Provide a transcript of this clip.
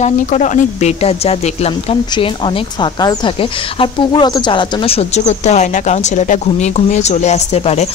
Journey করা অনেক better যা দেখলাম, কারণ ট্রেন অনেক ফাঁকাও থাকে আর পুকুর অত জ্বালাতনও সহ্য করতে হয় না, কারণ ছেলেটা ঘুমিয়ে ঘুমিয়ে চলে আসতে পারে।